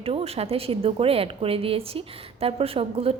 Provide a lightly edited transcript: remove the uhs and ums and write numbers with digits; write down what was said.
সাথে সিদ্ধ করে অ্যাড করে দিয়েছি। তারপর সবগুলো।